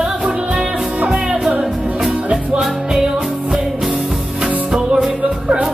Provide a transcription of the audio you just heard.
Love would last forever, that's what they all said. Story.